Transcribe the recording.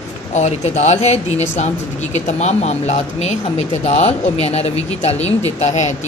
और इत्तिदाल है। दीन इस्लाम ज़िंदगी के तमाम मामलात में हमें इत्तिदाल और मियाना रवी की तालीम देता है।